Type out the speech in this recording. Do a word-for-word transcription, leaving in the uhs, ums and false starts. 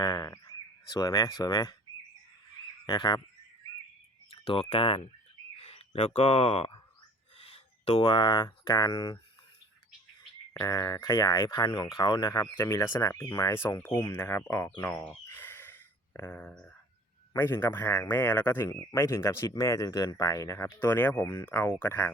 สวยไหมสวยไหม นะครับ ตัวก้าน แล้วก็ ตัวการ ขยายพันธุ์ของเขานะครับ จะมีลักษณะเป็นไม้ทรงพุ่มนะครับ ออกหน่อ ไม่ถึงกับห่างแม่แล้วก็ถึงไม่ถึงกับชิดแม่จนเกินไปนะครับ ตัวนี้ผมเอากระถาง